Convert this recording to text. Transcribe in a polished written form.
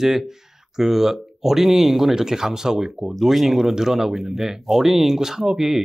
이제 그 어린이 인구는 이렇게 감소하고 있고 노인 인구는 늘어나고 있는데 어린이 인구 산업이